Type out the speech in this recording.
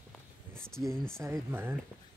Stay inside, man.